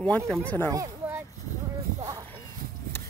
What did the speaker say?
Want them to know.